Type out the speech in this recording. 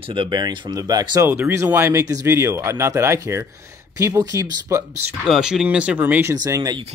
To the bearings from the back. So the reason why I make this video, not that I care, people keep shooting misinformation saying that you